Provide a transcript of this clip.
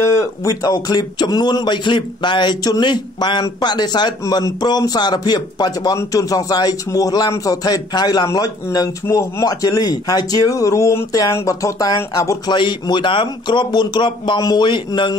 វីដេអូឃ្លីបចំនួន3ឃ្លីបដែលជននេះបានបដិសេធមិនព្រមសារភាព។ បច្ចុប្បន្នជនសង្ស័យឈ្មោះឡាំសូថេតហៅឡាំលុច និងឈ្មោះម៉ក់ជាលីហៅជាវ រួមទាំងវត្ថុតាងអាវុធខ្លីមួយដើម គ្រាប់4គ្រាប់ បងមួយ និង